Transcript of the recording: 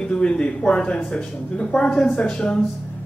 Do in the quarantine sections. In the quarantine sections,